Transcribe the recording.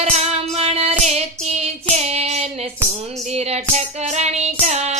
રમણ રેતી છે ને સુંદર ઠકરાણી.